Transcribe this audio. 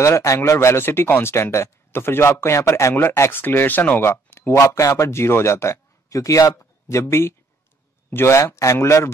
अगर angular velocity constant है तो फिर जो आपका यहाँ पर एंगुलर एक्सेलरेशन होगा वो आपका यहाँ पर जीरो हो जाता है, क्योंकि आप जब भी जो है एंगुलर।